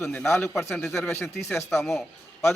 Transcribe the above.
4% reservation తీసేస్తాము.